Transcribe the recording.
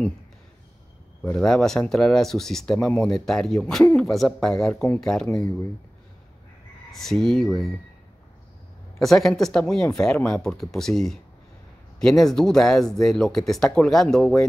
¿Verdad? Vas a entrar a su sistema monetario. Vas a pagar con carne, güey. Sí, güey. Esa gente está muy enferma porque, pues, si tienes dudas de lo que te está colgando, güey,